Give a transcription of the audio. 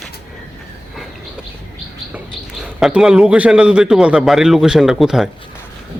আর তোমার লোকেশনটা যদি একটু বলতা, বাড়ির লোকেশনটা কোথায়?